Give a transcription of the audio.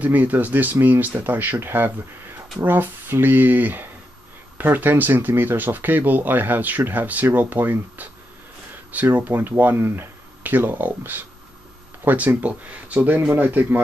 Centimeters, this means that I should have roughly per 10 centimeters of cable I should have 0.1 kiloohms. Quite simple. So then when I take my